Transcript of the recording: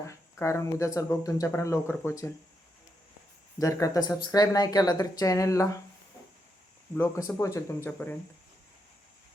कारण उद्याचा ब्लॉग तुमच्यापर्यंत लवकर पोहोचेल. जर का आता सबस्क्राईब नाही केला तर चॅनलला ब्लॉग कसं पोहोचेल तुमच्यापर्यंत?